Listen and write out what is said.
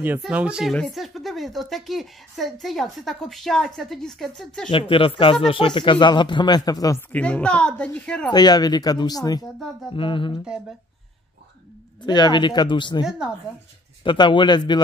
Це ж научилась. Подожди, це ж подиви, отакі, це як, це так общаться, тоді сказати, це що? Як ти розказувала, Це саме що ти посліднє. Казала про мене, потім Не скинула. Надо, ніхера. Це я великодушний. Не надо, да, Мгм. Про тебе. Не Це я надо, великодушний. Не надо. Та Оля з